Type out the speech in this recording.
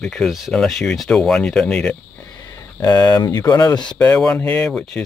because unless you install one, you don't need it. You've got another spare one here, which